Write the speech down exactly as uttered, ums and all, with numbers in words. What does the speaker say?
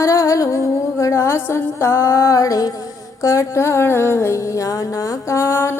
લુગડા સંતાડે, કઠણ હૈયાના કાન.